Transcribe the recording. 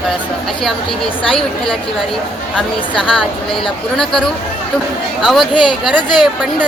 अशी आमची ही साई विठ्ठलाची वारी आम्ही 6 जुलैला पूर्ण करू. अवघे गरजे पंढर.